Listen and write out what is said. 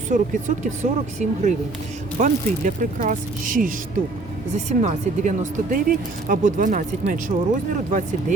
40% 47 гривень. Банти для прикрас 6 штук за 17,99 або 12 меншого розміру.